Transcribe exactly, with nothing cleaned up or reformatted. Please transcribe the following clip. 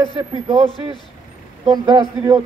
Επιδόσεις των δραστηριοτήτων.